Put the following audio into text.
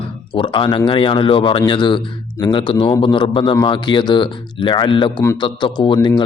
ഖുർആൻ അങ്ങനെയാണല്ലോ പറഞ്ഞത്, നിങ്ങൾക്ക് നോമ്പ് നിർബന്ധമാക്കിയത് ലഅല്ലക്കും തത്തഖൂൻ, നിങ്ങൾ.